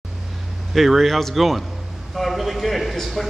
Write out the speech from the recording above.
Hey Ray, how's it going? Really good. Just putting